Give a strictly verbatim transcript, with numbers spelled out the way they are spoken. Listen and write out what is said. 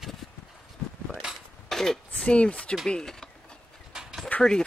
But it seems to be pretty.